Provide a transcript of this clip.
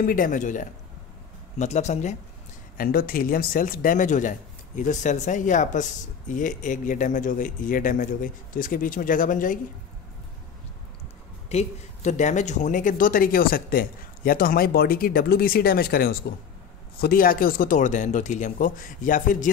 भी डैमेज हो जाए, मतलब समझे, endothelium cells damage हो जाए, ये जो सेल्स हैं ये आपस, ये एक ये डैमेज हो गई, ये डैमेज हो गई, तो इसके बीच में जगह बन जाएगी, ठीक। तो डैमेज होने के दो तरीके हो सकते हैं, या तो हमारी बॉडी की WBC damage करें उसको, खुद ही आके उसको तोड़ दें एंडोथीलियम को, या फिर जिस